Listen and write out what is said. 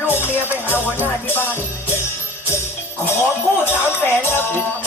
ลูกเมียไปหาหัวหน้าที่บ้าน ขอกู้300,000ครับ